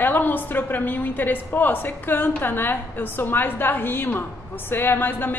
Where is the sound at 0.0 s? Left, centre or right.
Left.